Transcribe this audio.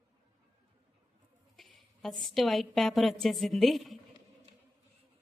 First white paper వచ్చేసింది.